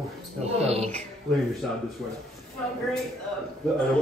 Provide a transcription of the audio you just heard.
Lean your side this way. Oh, great. The other